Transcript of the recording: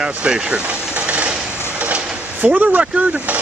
Gas station. For the record,